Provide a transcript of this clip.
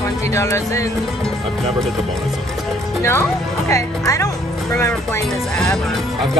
$20 in. I've never hit the bonus on this game. No? Okay. I don't remember playing this ever. I've got.